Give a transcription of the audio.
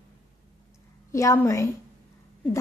यामुळे.